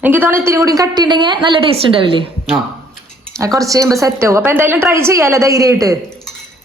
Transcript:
എനിക്ക് തോന്നുന്നു ഇത്തിരി കൂടി കട്ടിയുണ്ടെങ്കിൽ നല്ല ടേസ്റ്റ് ഉണ്ടാവില്ലേ? ആ. കുറച്ച് കഴിയുമ്പോ സെറ്റ് ആവും. അപ്പൊ എന്തായാലും ട്രൈ ചെയ്യാലോ ധൈര്യമായിട്ട്.